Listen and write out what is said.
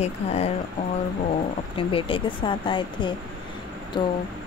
घर और वो अपने बेटे के साथ आए थे। तो।